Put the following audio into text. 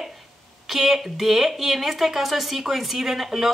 que D, y en este caso sí coinciden los